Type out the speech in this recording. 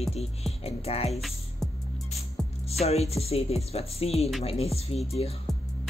And guys, sorry to say this, but see you in my next video.